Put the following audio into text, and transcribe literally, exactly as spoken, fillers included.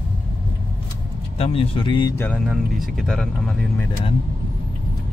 Kita menyusuri jalanan di sekitaran Amaliun Medan.